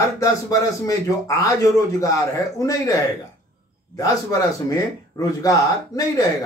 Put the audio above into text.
हर 10 बरस में जो आज रोजगार है वो नहीं रहेगा, 10 बरस में रोजगार नहीं रहेगा।